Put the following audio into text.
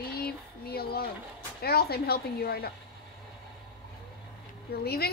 Leave me alone. Barroth, I'm helping you right now. You're leaving?